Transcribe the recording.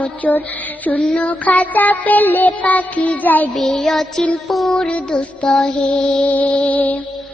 চোর। শূন্য খাঁচা ফেলে পাখি যাইবে অচিনপুর দোস্ত হে।